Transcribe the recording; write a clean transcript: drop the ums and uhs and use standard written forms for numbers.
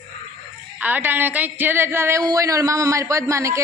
આ અટાણે કંઈક જ્યારે તારે એવું હોય ને, ઓલા મામા મારી પદ્માને કે.